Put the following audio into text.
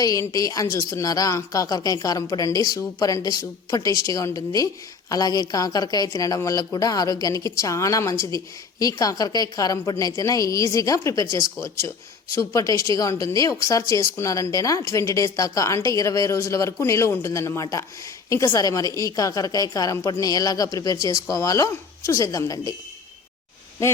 ఏంటి అని చూస్తున్నారా? కాకరకాయ కారం పొడి అండి. సూపర్ అంటే సూపర్ టేస్టీగా ఉంటుంది. అలాగే కాకరకాయ తినడం వల్ల కూడా ఆరోగ్యానికి చాలా మంచిది. ఈ కాకరకాయ కారం పొడిని అయితేనే ఈజీగా ప్రిపేర్ చేసుకోవచ్చు. సూపర్ టేస్టీగా ఉంటుంది. ఒకసారి చేసుకున్నారంటేనా 20 డేస్ దాకా, అంటే 20 రోజుల వరకు నిలువ ఉంటుందన్నమాట. ఇంకా సరే మరి ఈ కాకరకాయ కారం పొడిని ఎలాగా ప్రిపేర్ చేసుకోవాలో చూసేద్దాం రండి. నేను.